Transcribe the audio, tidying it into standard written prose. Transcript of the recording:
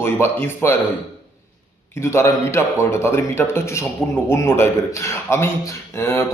হই বা ইন্সপায়ার হই, কিন্তু তারা মিট আপ করে না। তাদের মিট আপটা হচ্ছে সম্পূর্ণ অন্য টাইপের। আমি।